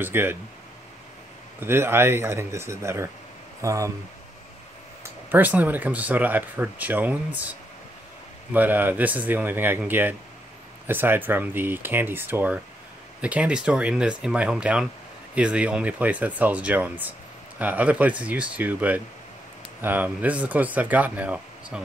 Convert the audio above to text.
Was good. But I think this is better. Personally, when it comes to soda, I prefer Jones. But this is the only thing I can get aside from the candy store. The candy store in my hometown is the only place that sells Jones. Other places used to, but this is the closest I've got now. So.